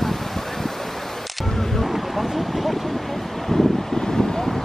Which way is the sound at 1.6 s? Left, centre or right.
Centre.